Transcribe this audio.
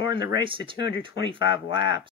Shorten the race to 225 laps.